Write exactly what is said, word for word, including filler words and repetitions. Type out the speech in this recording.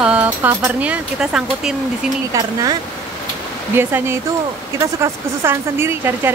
Uh, covernya kita sangkutin di sini karena biasanya itu kita suka kesusahan sendiri cari-cari.